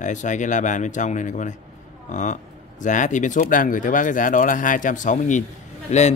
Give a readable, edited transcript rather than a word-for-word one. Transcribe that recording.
Đấy, xoay cái la bàn bên trong này này các bác này. Đó. Giá thì bên shop đang gửi tới bác cái giá đó là 260.000. Lên.